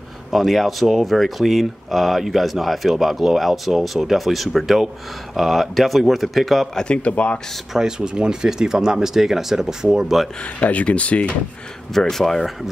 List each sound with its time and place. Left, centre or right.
0.3 s speech: centre
6.8 s speech: left
7.7 s speech: centre
10.6 s speech: left
11.9 s speech: centre